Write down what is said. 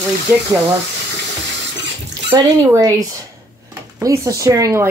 Ridiculous. But anyways, Lisa's sharing.